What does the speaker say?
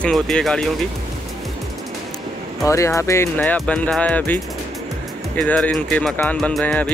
होती है गाड़ियों की। और यहाँ पे नया बन रहा है अभी, इधर इनके मकान बन रहे हैं अभी।